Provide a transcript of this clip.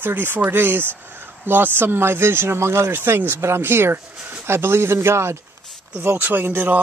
34 days, lost some of my vision among other things, but I'm here. I believe in God. The Volkswagen did all.